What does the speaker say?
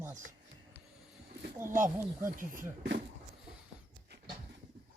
O lafın kötüsü.